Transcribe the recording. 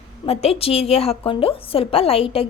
ಮತ್ತು ಜೀರಿಗೆ ಹಾಕ್ಕೊಂಡು ಸ್ವಲ್ಪ ಲೈಟಾಗಿ.